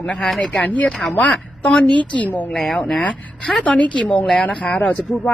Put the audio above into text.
นะคะ ในการที่จะถามว่าตอนนี้กี่โมงแล้วนะ ถ้าตอนนี้กี่โมงแล้วนะคะ เราจะพูดว่า